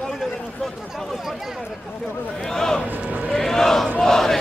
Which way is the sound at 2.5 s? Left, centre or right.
Centre.